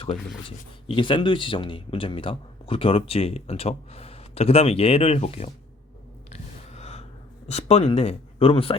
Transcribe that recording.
수가 있는 거지. 이게 샌드위치 정리 문제입니다. 그렇게 어렵지 않죠? 자, 그 다음에 예를 볼게요. 10번인데 여러분.